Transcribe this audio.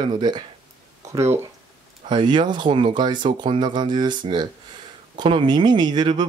るので、これを、はい、イヤホンの外装こんな感じですね。この耳に入れる部